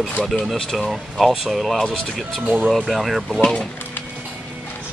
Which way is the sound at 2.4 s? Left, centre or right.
Right.